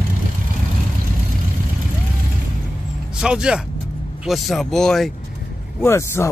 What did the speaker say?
Soldier, what's up, boy? What's up?